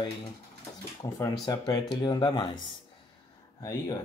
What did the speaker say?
Conforme você aperta, ele anda mais. Aí, ó,